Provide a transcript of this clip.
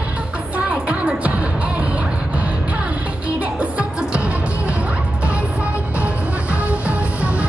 とこさえ彼女のエリア。完璧で嘘つきな君は天才的な愛と。